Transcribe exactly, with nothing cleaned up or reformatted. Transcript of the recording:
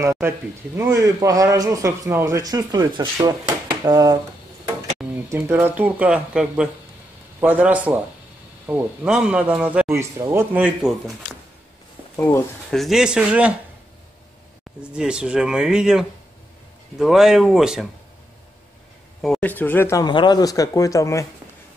Натопить. Ну и по гаражу, собственно, уже чувствуется, что э, температурка как бы подросла. Вот. Нам надо натопить быстро. Вот мы и топим. Вот. Здесь уже, здесь уже мы видим два и восемь. Вот. То есть уже там градус какой-то мы.